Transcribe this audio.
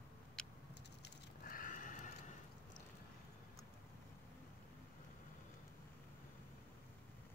(no speech)